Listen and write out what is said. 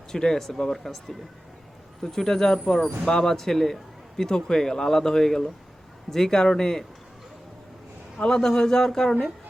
ছুটে গেছে বাবার কাছ থেকে। তো ছুটে যাওয়ার পর বাবা ছেলে পৃথক হয়ে গেল, আলাদা হয়ে গেল। যেই কারণে আলাদা হয়ে যাওয়ার কারণে।